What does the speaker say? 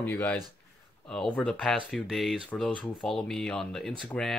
You guys over the past few days. For those who follow me on the Instagram.